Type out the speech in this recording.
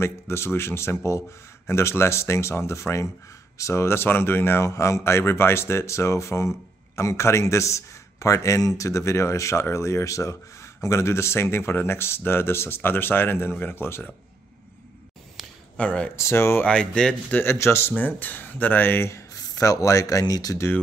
Make the solution simple and there's less things on the frame. So that's what I'm doing now. I revised it. So I'm cutting this part into the video I shot earlier. So I'm gonna do the same thing for this other side, and then we're gonna close it up. All right, so I did the adjustment that I felt like I need to do.